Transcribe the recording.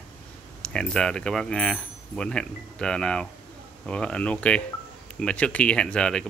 Hẹn giờ thì các bác muốn hẹn giờ nào các bác ấn OK. Nhưng mà trước khi hẹn giờ thì các